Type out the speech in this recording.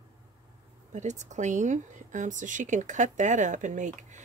But it's clean, so she can cut that up and make